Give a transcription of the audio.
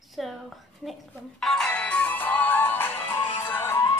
So, next one.